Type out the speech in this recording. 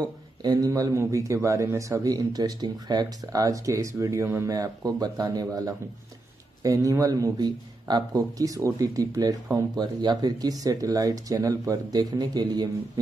Animal movie के बारे में सभी इंटरेस्टिंग फैक्ट्स आज के इस वीडियो में मैं आपको बताने वाला हूं। एनिमल मूवी आपको किस OTT platform पर या फिर किस सैटेलाइट चैनल पर देखने के लिए।